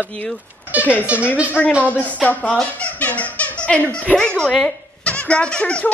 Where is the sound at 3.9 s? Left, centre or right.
Centre.